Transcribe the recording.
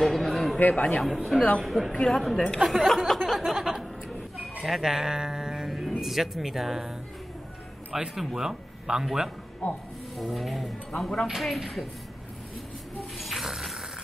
먹으면은 배 많이 안 고파. 근데 난 고프긴 하던데. 짜잔, 디저트입니다. 아이스크림 뭐야? 망고야? 어. 오. 망고랑 프랭크.